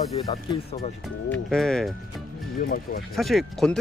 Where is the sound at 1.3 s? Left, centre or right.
Centre.